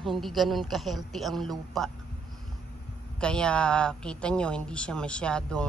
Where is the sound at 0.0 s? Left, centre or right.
Centre.